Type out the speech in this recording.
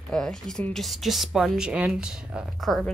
Using just sponge and carbon.